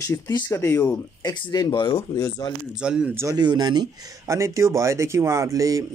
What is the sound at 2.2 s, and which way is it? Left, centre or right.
Speech, left.